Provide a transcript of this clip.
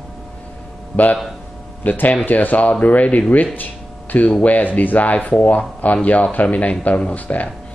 But the temperature is already reached to where it's designed for on your terminating thermostat.